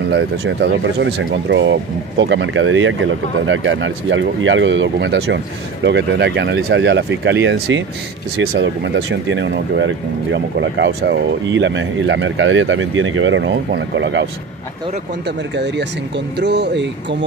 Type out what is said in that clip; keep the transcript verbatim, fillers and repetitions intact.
La detención de estas dos personas y se encontró poca mercadería, que es lo que tendrá que analizar, y algo, y algo de documentación, lo que tendrá que analizar ya la Fiscalía en sí, si esa documentación tiene o no que ver con, digamos, con la causa, o, y, la, y la mercadería también tiene que ver o no con la, con la causa. ¿Hasta ahora cuánta mercadería se encontró? Eh, ¿Cómo